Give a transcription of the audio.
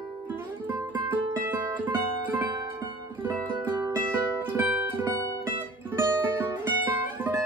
(no speech)